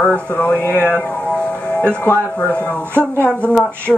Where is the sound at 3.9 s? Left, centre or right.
Centre.